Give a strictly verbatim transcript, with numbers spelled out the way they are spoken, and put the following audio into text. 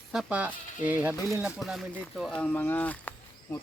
Sapa, eh, habilin lang po namin dito ang mga.